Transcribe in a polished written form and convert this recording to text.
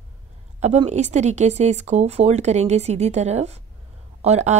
अब हम इस तरीके से इसको फोल्ड करेंगे सीधी तरफ और।